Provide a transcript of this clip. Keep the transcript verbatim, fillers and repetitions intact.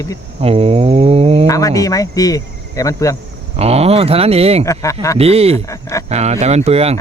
ลิตร โอ้ ถามว่าดีไหมดี แต่มันเปลือง อ๋อเท่านั้นเอง ดีอ่าแต่มันเปลือง